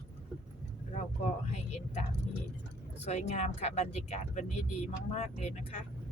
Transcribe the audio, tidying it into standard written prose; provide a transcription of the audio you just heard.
เราก็ให้เห็นตามนี้สวยงามค่ะบรรยากาศวันนี้ดีมากๆเลยนะคะ